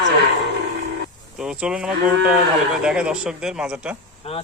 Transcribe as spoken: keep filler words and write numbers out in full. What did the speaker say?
তো চলুন আমার গরুটা ভালো করে দেখায় দর্শকদের মাজাটা। হ্যাঁ।